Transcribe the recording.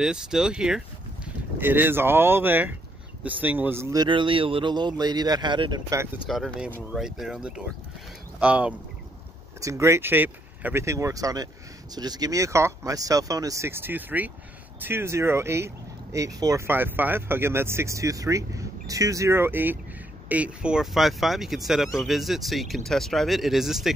It is still here. It is all there. This thing was literally a little old lady that had it. In fact, it's got her name right there on the door. It's in great shape. Everything works on it. So just give me a call. My cell phone is 623-208-8455. Again, that's 623-208-8455. You can set up a visit so you can test drive it. It is a stick.